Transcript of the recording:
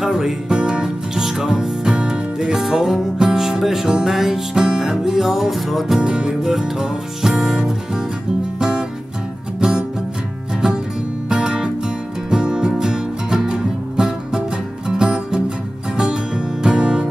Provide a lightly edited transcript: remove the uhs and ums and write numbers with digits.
Hurry to scoff. They fall special nights, and we all thought we were toffs.